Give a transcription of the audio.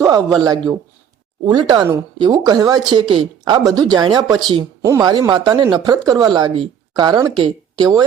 આવવા લાગ્યો. ઉલટાનું એવું કહેવાય છે કે આ બધું જાણ્યા પછી હું મારી માતાને નફરત કરવા લાગી, કારણ કે તેઓએ.